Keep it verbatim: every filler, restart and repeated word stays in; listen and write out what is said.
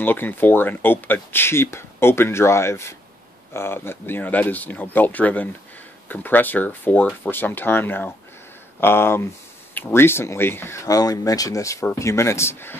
Looking for an op a cheap open drive, uh, that, you know, that is, you know, belt driven compressor for for some time now. Um, recently, I only mentioned this for a few minutes.